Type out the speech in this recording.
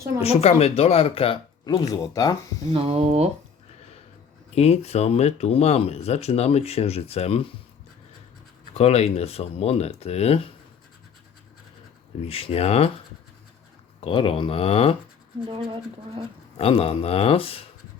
Szukamy dolarka lub złota. No. I co my tu mamy? Zaczynamy księżycem. Kolejne są monety. Wiśnia. Korona. Dolar, dolar. Ananas.